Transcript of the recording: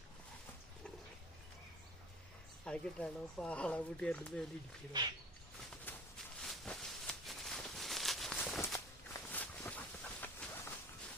അത് കിട്ടാണോ പാള കൂട്ടി എന്റെ മേലെ ഇരിക്കണോ.